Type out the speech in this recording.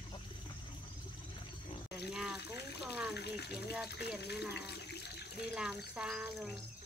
Ở nhà cũng không làm gì kiếm ra tiền nên là đi làm xa rồi.